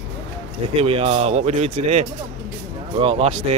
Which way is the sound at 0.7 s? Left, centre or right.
Right.